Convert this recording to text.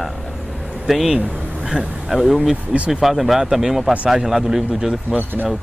Isso me faz lembrar também uma passagem lá do livro do Joseph Murphy, né?